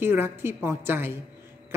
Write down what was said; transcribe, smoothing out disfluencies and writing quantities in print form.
ที่รักที่พอใจ